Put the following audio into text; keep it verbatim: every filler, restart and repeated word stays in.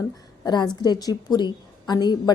राजगिऱ्याची पुरी आणि.